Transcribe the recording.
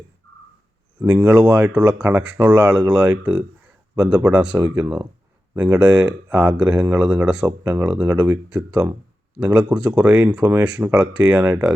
നിങ്ങളുമായിട്ടുള്ള കണക്ഷനുള്ള ആളുകളായിട്ട് ബന്ധപ്പെടാൻ ശ്രമിക്കുന്നു. നിങ്ങളുടെ ആഗ്രഹങ്ങൾ, നിങ്ങളുടെ സ്വപ്നങ്ങൾ, നിങ്ങളുടെ വ്യക്തിത്വം, നിങ്ങളെക്കുറിച്ച് കുറേ ഇൻഫർമേഷൻ കളക്ട് ചെയ്യാനായിട്ട്.